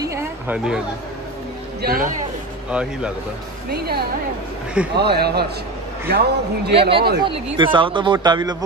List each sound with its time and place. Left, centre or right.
0.0 s chatter: centre
1.8 s a man's voice: right
2.7 s speech: centre
3.7 s a man's voice: right
6.7 s speech: right